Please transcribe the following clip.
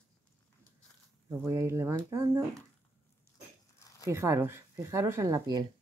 Lo voy a ir levantando. Fijaros, fijaros en la piel.